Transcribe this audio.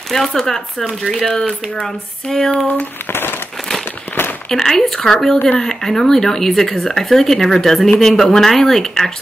We also got some Doritos. They were on sale. And I used Cartwheel again. I normally don't use it because I feel like it never does anything. But when I like actually